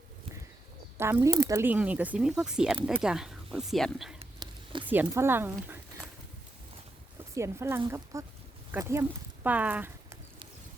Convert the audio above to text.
ตามริมตลิ่งนี่ก็สิมีผักเสี้ยนด้วยจ้ะผักเสี้ยน ผักเสี้ยนฝรั่ง ผักเสี้ยนฝรั่งกับผักกระเทียมป่า